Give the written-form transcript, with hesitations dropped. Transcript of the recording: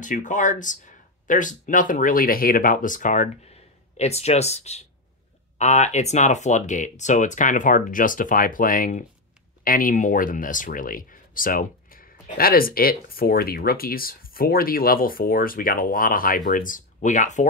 Two cards. There's nothing really to hate about this card. It's just, it's not a floodgate, so it's kind of hard to justify playing any more than this, really. So that is it for the rookies. For the level 4s, we got a lot of hybrids. We got 4.